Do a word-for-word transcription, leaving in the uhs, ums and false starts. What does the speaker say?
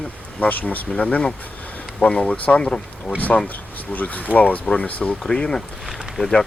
Нашому смілянину, пану Олександру. Олександр служить в лавах Збройних сил України. Я дякую.